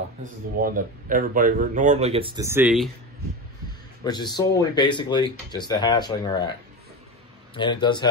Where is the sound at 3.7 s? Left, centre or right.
Centre.